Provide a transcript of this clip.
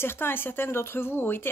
Certains et certaines d'entre vous ont été